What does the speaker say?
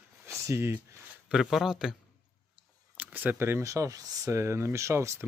Всі препарати, все перемішав, все намішав.